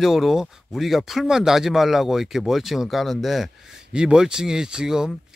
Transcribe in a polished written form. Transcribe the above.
적으로 우리가 풀만 나지 말라고 이렇게 멀칭을 까는데, 이 멀칭이 지금